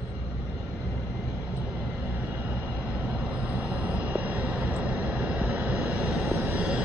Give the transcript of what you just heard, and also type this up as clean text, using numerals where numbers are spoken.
(no speech)